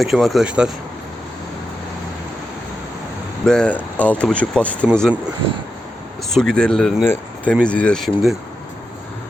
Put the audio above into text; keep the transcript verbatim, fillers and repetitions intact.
Selamünaleyküm arkadaşlar. B altı buçuk Passat'ımızın su giderlerini temizleyeceğiz şimdi.